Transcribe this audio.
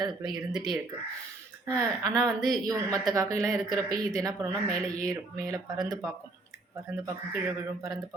அதுக்குள்ளே இருந்துகிட்டே இருக்குது. ஆனால் வந்து இவங்க மற்ற காக்கையெல்லாம் இருக்கிறப்ப இது என்ன பண்ணும்னா மேலே ஏறும், மேலே பறந்து பார்க்கும், பறந்து பார்க்கும், கீழே விழும், பறந்து பார்க்கும்.